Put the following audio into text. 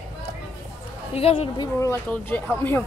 You guys are the people who like legit help me.